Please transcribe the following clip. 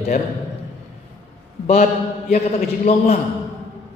Tem. Bad ïa kata ka jinglong lang.